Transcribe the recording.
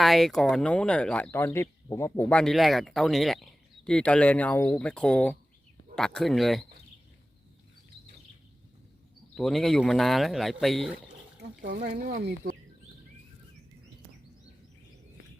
ก่อนนู้นน่ะหลายตอนที่ผมมาปลูกบ้านที่แรกอะเต้านี้แหละ ที่ตะเลนเอาแมคโคร ตักขึ้นเลย ตัวนี้ก็อยู่มานานแล้วหลายปี ตอนแรกนึกว่ามีตัว